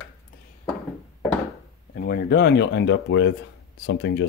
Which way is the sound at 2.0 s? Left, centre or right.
Left.